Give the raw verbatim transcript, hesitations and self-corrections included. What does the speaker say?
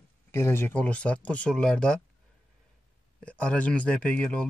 Gelecek olursak kusurlarda aracımız L P G'li olduğu